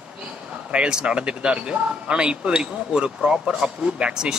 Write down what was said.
Trials நடந்துட்டு தான் இருக்குது. ஆனால் இப்போ வரைக்கும் ஒரு proper approved vaccination.